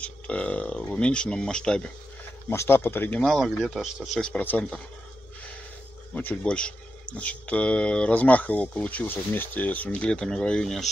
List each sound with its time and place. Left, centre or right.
0.0 s speech: centre
6.1 s speech: centre